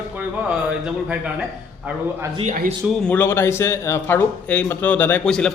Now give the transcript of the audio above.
কৰিব ইজামুল ভাইৰ কাৰণে। আৰু আজি আহিছোঁ, মোৰ লগত আহিছে ফাৰুক। এই মাত্ৰ দাদাই কৈছিলে।